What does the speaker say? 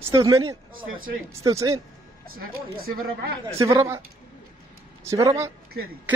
86 96 96 04 04 04. 30.